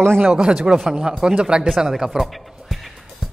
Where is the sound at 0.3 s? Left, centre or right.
Centre.